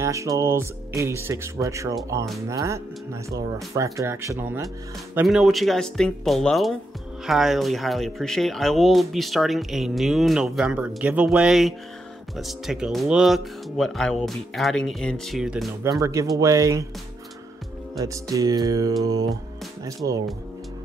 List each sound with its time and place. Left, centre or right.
0.0 s speech: centre
17.9 s speech: centre
20.0 s speech: right